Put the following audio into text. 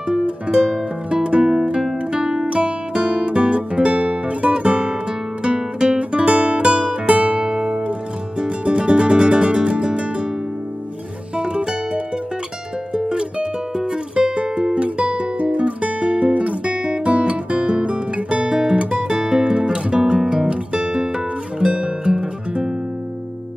(no speech)